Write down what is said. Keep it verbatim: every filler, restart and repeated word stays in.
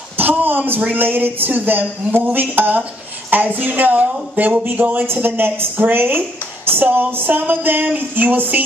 Poems related to them moving up. As you know, they will be going to the next grade. So some of them you will see.